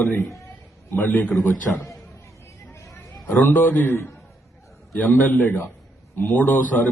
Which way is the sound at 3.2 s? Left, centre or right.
Left.